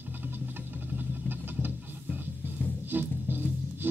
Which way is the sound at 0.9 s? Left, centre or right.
Right.